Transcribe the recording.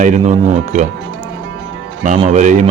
ആയിരുന്നുവെന്ന് നോക്കുക. നാം അവരെയും